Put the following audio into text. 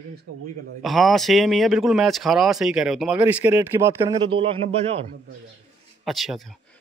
इसका वही कलर है। हाँ सेम ही है, बिल्कुल मैच खा रहा, सही कह रहे हो तुम। अगर इसके रेट की बात करेंगे तो 2,90,000। अच्छा।